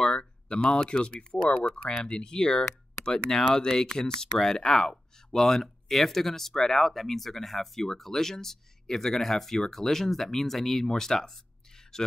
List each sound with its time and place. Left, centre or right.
0.2 s speech: left; by 12.1 s centre